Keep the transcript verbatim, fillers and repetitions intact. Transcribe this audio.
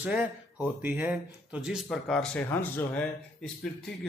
होती है। तो जिस प्रकार से हंस जो है इस पृथ्वी की।